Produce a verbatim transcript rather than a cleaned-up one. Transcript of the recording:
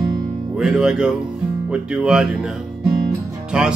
Where do I go? What do I do now? Toss.